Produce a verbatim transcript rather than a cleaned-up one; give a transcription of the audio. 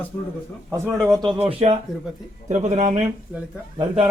అస్మరుడు గోత్రోద్భవస్య Tirupati Tirupati నామ్ని Lalitha Lalitha.